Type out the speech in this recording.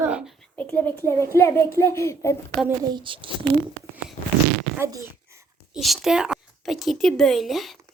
Bekle bekle bekle bekle. Ben kamerayı çekeyim. Hadi. İşte paketi böyle.